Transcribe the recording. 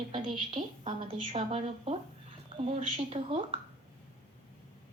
কৃপাদৃষ্টি আমাদের সবার উপর বর্ষিত হোক।